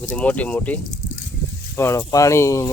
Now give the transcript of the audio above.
બધી મોટી મોટી, પણ પાણી.